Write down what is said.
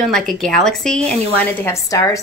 Like a galaxy and you wanted to have stars.